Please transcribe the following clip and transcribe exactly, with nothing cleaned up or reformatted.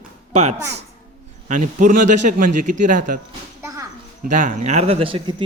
पाच. आणि पूर्ण दशक म्हणजे किती राहतात? दहा. दहा. आणि अर्धा दशक किती?